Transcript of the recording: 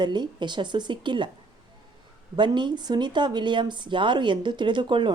ಯಶಸ್ಸು ಸಿಕ್ಕಿಲ್ಲ. ಬನ್ನಿ, ಸುನೀತಾ ವಿಲಿಯಮ್ಸ್ ಯಾರು ಎಂದು ತಿಳಿದುಕೊಳ್ಳೋಣ.